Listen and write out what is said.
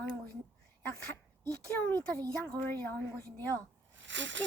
나오는 곳인 약 2km 이상 걸어야지 나오는 곳인데요.